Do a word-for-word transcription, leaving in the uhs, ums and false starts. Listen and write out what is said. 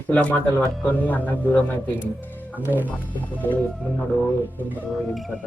ఇలా మాటలు పట్టుకొని అన్నకు దూరం అయిపోయింది. అన్న ఏమనుకుంటుండో, ఎట్లున్నాడో ఎట్లున్నాడో ఏం కథ.